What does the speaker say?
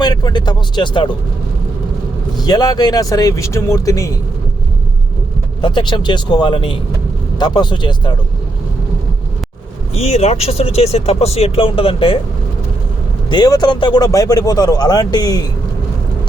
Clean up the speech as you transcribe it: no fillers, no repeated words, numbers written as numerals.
తపస్సు చేస్తాడు. ఎలాగైనా సరే విష్ణుమూర్తిని ప్రత్యక్షం చేసుకోవాలని తపస్సు చేస్తాడు. ఈ రాక్షసుడు చేసే తపస్సు ఎట్లా ఉంటుందంటే దేవతలంతా కూడా భయపడిపోతారు. అలాంటి